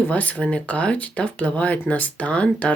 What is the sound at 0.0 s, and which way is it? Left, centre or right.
Speech, left.